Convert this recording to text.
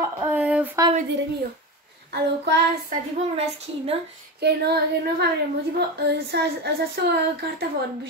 Fa vedere mio. Allora, qua sta tipo una skin che noi faremo tipo sasso carta forbice.